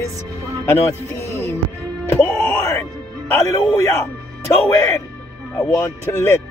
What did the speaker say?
And our theme, porn. Hallelujah. To win. I want to let